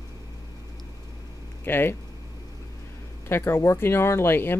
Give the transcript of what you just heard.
Okay. Take our working yarn, lay in